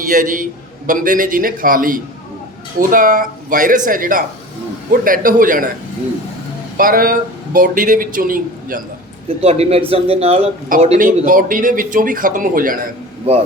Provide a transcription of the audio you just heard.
ہے جی، بندے نے جیہنے کھا لئی، اوہدا وائرس ہے جیہڑا، اوہ ڈیڈ ہو جانا ہے، پر باڈی دے وچوں نہیں جاندا۔ تے تہاڈی میڈیسن دے نال باڈی اپنی باڈی دے وچوں وی ختم ہو جانا ہے۔ واہ۔